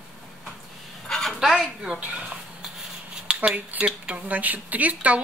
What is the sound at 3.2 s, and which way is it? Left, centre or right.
Speech, centre.